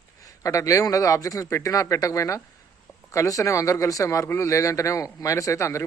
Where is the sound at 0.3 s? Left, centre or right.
Left.